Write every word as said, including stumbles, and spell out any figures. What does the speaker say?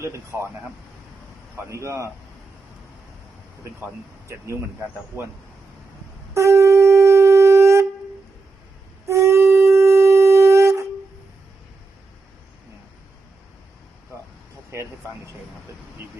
เลือกเป็นขอนนะครับ ขอนนี้ก็ จะเป็นขอนเจ็ดนิ้วเหมือนกันแต่อ้วน เนี่ย ก็แค่ test ให้ฟังเฉยๆนะครับเป็นรีวิว